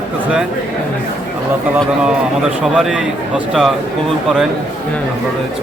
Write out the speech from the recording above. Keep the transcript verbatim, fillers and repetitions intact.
লাগতেছে। আল্লাহ তাআলা যেন আমাদের সবারই হজটা কবুল করেন। আমাদের।